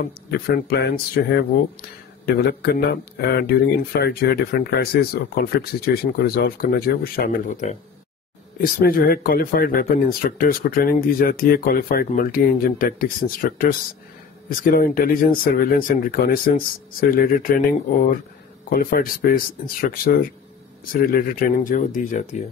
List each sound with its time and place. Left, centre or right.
0.3 s speech: left
18.7 s speech: left